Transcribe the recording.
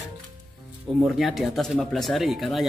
Umurnya di atas 15 hari, karena